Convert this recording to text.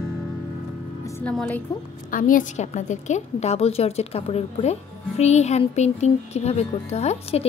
আসসালামু আলাইকুম। আমি আজকে আপনাদেরকে ডাবল জর্জেট কাপড়ের উপরে free hand painting কিভাবে করতে হয় সেটা।